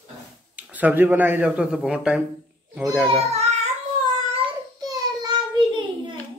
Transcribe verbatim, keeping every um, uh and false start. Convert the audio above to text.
सब्जी बनाएंगे जब तक तो बहुत टाइम हो जाएगा। केला भी नहीं है।